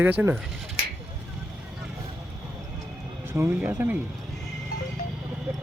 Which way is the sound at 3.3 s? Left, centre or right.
Right.